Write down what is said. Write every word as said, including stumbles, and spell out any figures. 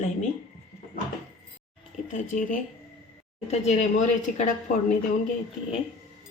मी इथं जिरे इथं जिरे मोहरीची कडक फोडणी देऊन घ्यायची आहे.